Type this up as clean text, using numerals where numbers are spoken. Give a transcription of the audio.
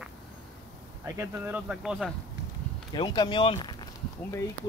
Hay que entender otra cosa, que un camión, un vehículo.